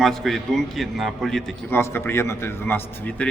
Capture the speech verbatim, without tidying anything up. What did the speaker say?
Громадської думки на політики. Будь ласка, приєднуйтесь до нас в Твіттері.